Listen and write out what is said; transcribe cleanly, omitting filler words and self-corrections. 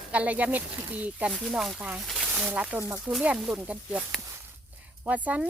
กัลยาณมิตรที่ดีกันพี่น้องค่ะนี่ละต้นมักทุเรียนหลุ่นกันเกือบ ว่าสั้น